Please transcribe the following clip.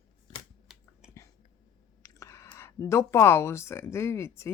До паузи. Дивіться.